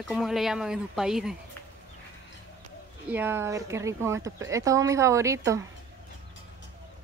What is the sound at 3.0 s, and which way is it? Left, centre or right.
A woman's voice, centre.